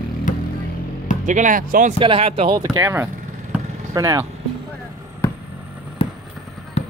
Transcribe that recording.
Someone's gonna have to hold the camera for now.